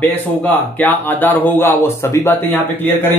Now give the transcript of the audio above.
Base होगा, क्या आधार होगा, वो सभी बातें यहाँ पे क्लियर करेंगे।